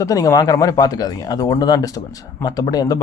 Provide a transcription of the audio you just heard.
நீங்கள் வாங்குற மாதிரி பார்த்துக்காதீங்க. அது ஒன்று தான் டிஸ்டர்பன்ஸ். மற்றபடி எந்த